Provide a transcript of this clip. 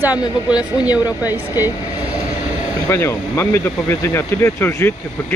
W ogóle w Unii Europejskiej? Proszę Panią, mamy do powiedzenia tyle, co Żyd w